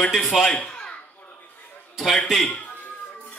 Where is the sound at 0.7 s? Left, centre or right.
Left.